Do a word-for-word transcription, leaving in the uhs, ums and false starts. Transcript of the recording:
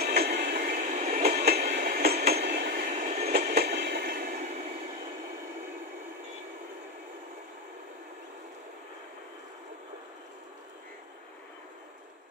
(no speech)